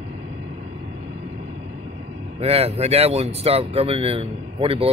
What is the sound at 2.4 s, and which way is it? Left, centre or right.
Speech, right.